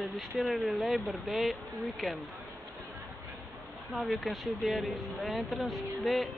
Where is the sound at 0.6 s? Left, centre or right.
Centre.